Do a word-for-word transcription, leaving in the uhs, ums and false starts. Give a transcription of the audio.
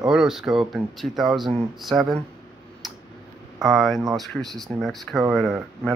Otoscope in two thousand seven uh, in Las Cruces, New Mexico at a medical